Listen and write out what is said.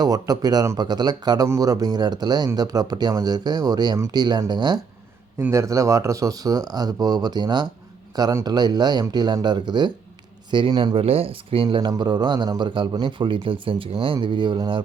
ஒட்டப்பிடாரம் பக்கத்தில் கடம்பூர் அப்படிங்கிற இடத்துல இந்த ப்ராப்பர்ட்டி அமைஞ்சிருக்கு. ஒரு எம்டி லேண்டுங்க. இந்த இடத்துல வாட்டர் சோர்ஸு, அது போக பார்த்திங்கன்னா கரண்ட்டெல்லாம் இல்லை, எம்டி லேண்டாக இருக்குது. சரி நண்பர்களே, ஸ்க்ரீனில் நம்பர் வரும், அந்த நம்பருக்கு கால் பண்ணி ஃபுல் டீட்டெயில்ஸ் தெரிஞ்சுக்கோங்க. இந்த வீடியோவில் நேரம்.